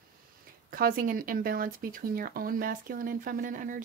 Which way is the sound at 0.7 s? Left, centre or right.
Right.